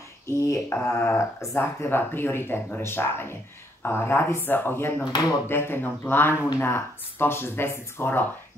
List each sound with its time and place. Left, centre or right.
0.3 s speech: left
5.0 s speech: left
5.5 s speech: left